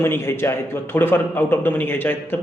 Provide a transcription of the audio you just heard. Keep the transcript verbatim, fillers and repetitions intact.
मनी घ्यायचे आहेत किंवा थोडंफार out of the money घ्यायचे आहेत तर.